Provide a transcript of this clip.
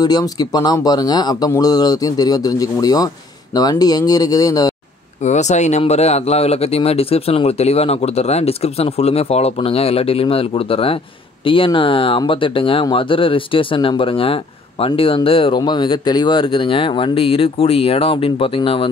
வீடியோவும் ஸ்கிப் பண்ணாமல் பாருங்கள், அப்போ தான் முழு விளக்கத்தையும் தெளிவாக தெரிஞ்சுக்க முடியும். இந்த வண்டி எங்கே இருக்குது, இந்த விவசாயி நம்பரு அதெல்லாம் விளக்கத்தையுமே டிஸ்கிரிப்ஷனில் உங்களுக்கு தெளிவாக நான் கொடுத்துட்றேன். டிஸ்கிரிப்ஷன் ஃபுல்லுமே ஃபாலோ பண்ணுங்கள், எல்லா டீட்டெயிலுமே அதில் கொடுத்துட்றேன். TN 58ங்க, Madurai registration நம்பருங்க. வண்டி வந்து ரொம்ப மிக தெளிவாக இருக்குதுங்க. வண்டி இருக்கக்கூடிய இடம் அப்படின்னு பார்த்தீங்கன்னா.